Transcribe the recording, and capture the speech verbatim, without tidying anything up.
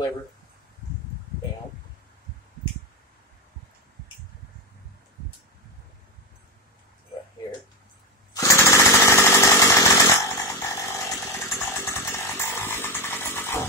Lever down right here.